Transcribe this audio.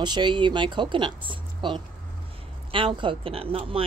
I'll show you my coconuts. Well, our coconut, not my